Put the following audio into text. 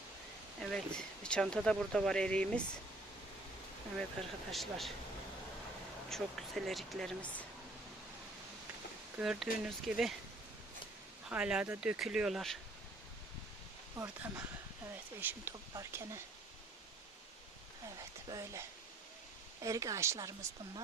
Evet, bir çanta da burada var eriğimiz. Evet arkadaşlar. Çok güzel eriklerimiz. Gördüğünüz gibi hala da dökülüyorlar. Oradan evet eşim toplarken. Evet böyle. Erik ağaçlarımız bunlar.